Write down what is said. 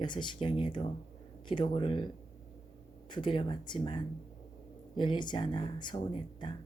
6시경에도 기도구를 두드려봤지만 열리지 않아 서운했다.